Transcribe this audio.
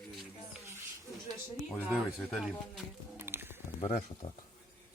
Тут же ж Ось дивись, Віталій. Вони. Так, береш отак.